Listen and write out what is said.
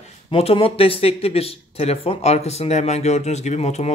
Motomod destekli bir telefon. Arkasında hemen gördüğünüz gibi Motomod.